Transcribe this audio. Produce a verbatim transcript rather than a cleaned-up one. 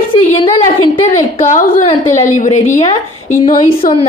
Siguiendo a la gente del caos durante la librería y no hizo nada.